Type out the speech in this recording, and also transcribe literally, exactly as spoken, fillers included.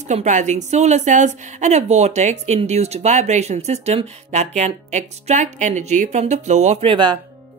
Comprising solar cells and a vortex-induced vibration system that can extract energy from the flow of river.